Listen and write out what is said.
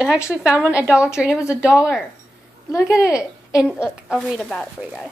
I actually found one at Dollar Tree and it was $1. Look at it. And look, I'll read about it for you guys.